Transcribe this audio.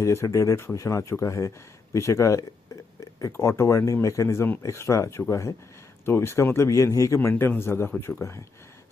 जैसे dead head function आ चुका है, पीछे का एक auto winding mechanism extra आ चुका है, तो इसका मतलब ये नहीं है कि मेंटेनेंस ज़्यादा हो चुका है।